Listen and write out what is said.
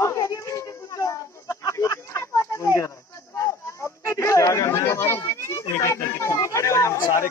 क्या करना है? एक एक करके सारे।